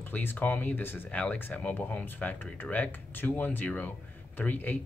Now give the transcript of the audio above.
Please call me. This is Alex at Mobile Homes Factory Direct, 210-382.